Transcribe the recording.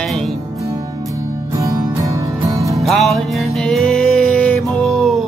Calling your name, oh.